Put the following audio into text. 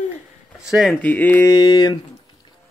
Senti,